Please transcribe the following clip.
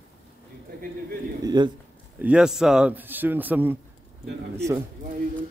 You taking the video? Yes, shooting some.